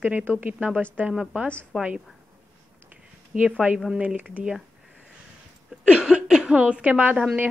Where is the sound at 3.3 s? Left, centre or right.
Right.